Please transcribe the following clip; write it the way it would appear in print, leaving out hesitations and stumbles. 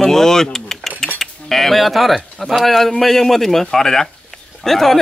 មួយអែម មេអត់ថតទេអត់ថតឲ្យមេយើងមើលតិចមើល ថតទេចា។ នេះថត។